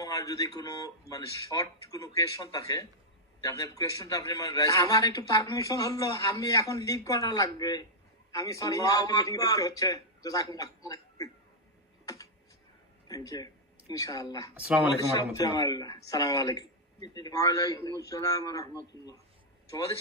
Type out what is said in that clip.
আর যদি কোনো মানে শর্ট কোনো কোয়েশ্চন থাকে, যে আপনার কোয়েশ্চনটা আপনি মানে রাইজ। আমার একটু পারমিশন হলো, আমি এখন লিভ করা লাগবে। আমি সরি, মিটিং ঢুকতে হচ্ছে। জাযাকুমুল্লাহ। Thank you. ইনশাআল্লাহ। আসসালামু আলাইকুম ওয়া রাহমাতুল্লাহ। আসসালামু আলাইকুম। ওয়া আলাইকুম আসসালাম ওয়া রাহমাতুল্লাহ। সভাপতি।